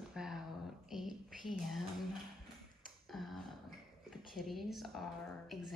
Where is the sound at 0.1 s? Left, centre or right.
Centre.